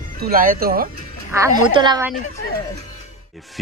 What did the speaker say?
તું લાય તો હો. હા, હું તો લાવવાની જ છે.